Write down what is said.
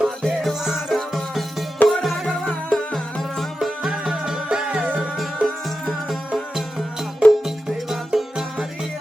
దేవా రామ ఓ రాఘవ రామ. దైవ.